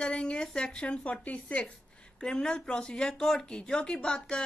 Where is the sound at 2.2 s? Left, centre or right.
Centre.